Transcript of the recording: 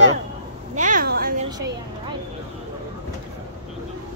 Now I'm going to show you how to ride it.